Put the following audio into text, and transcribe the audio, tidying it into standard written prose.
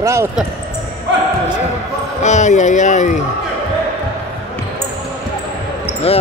Está. Ay, ay, ay.